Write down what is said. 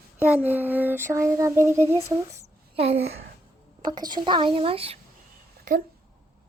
Yani şu aynadan beni görüyorsanız, yani bakın şurada ayna var. Bakın.